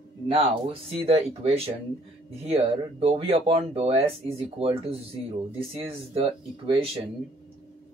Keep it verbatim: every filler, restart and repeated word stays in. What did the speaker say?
Now see the equation here, dou v upon dou s is equal to zero. This is the equation.